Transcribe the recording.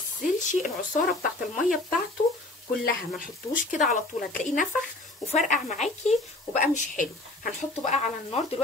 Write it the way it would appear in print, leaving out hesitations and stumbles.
ينزلش العصاره بتاعت المية بتاعته كلها، ما نحطوش كده على طول، هتلاقيه نفخ وفرقع معاكي وبقى مش حلو. هنحطه بقى على النار دلوقتي.